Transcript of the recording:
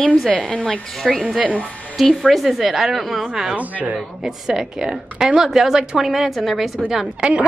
It and straightens it and defrizzes it. I don't know how. That's sick. It's sick, yeah. And look, that was like 20 minutes and they're basically done. And